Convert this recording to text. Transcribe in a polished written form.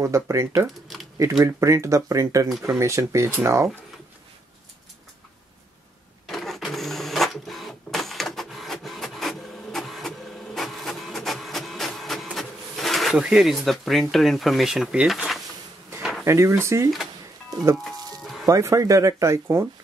For the printer, it will print the printer information page now. So here is the printer information page, and you will see the Wi-Fi Direct icon.